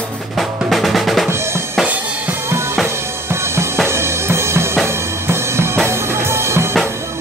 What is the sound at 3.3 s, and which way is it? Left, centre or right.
Drum kit, right.